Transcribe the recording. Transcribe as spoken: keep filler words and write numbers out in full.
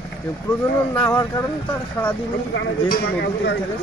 এবং প্রজনন না হওয়ার কারণে তার সারাদিনই যেহেতু নদীতেই থাকে।